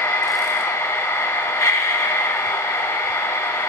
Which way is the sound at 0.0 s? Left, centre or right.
Left.